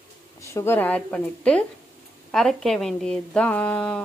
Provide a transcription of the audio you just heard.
Sugar add பண்ணிவிட்டு அரைக்க வேண்டியது தான்.